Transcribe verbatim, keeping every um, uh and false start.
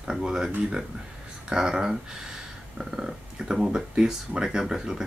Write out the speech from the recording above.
Gol lagi dan sekarang uh, ketemu Betis, mereka berhasil.